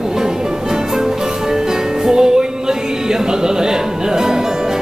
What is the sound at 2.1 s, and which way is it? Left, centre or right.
Music, right.